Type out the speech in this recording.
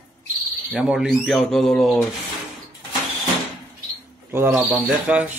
Ya hemos limpiado todas las bandejas.